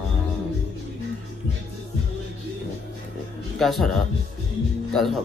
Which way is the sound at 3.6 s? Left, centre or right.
Centre.